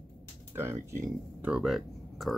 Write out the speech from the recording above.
Diamond King throwback card.